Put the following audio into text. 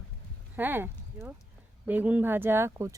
হ্যাঁ, বেগুন ভাজা, কচু।